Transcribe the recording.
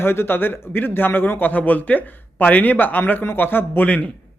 হয়তো তাদের বিরুদ্ধে আমরা কোনো কথা বলতে পারিনি বা আমরা কোনো কথা বলিনি।